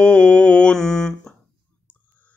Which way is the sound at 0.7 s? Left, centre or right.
Centre.